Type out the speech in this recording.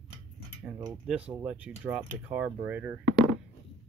And this will let you drop the carburetor.